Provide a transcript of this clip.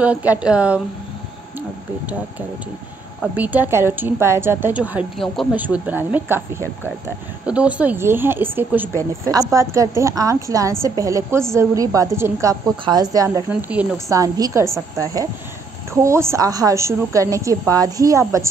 और beta carotene पाया जाता है जो हड्डियों को मजबूत बनाने में काफ़ी हेल्प करता है। तो दोस्तों ये हैं इसके कुछ बेनिफिट। अब बात करते हैं आम खिलाने से पहले कुछ ज़रूरी बातें जिनका आपको खास ध्यान रखना, तो ये नुकसान भी कर सकता है। ठोस आहार शुरू करने के बाद ही आप बच्चे